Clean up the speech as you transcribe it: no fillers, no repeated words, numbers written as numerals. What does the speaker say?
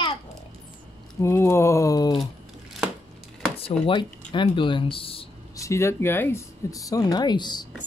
Whoa. It's a white ambulance. See that, guys? It's so nice.